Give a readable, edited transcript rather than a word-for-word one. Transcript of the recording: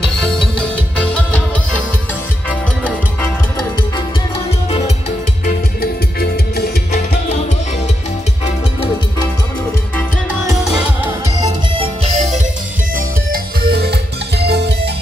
Que no hay otra.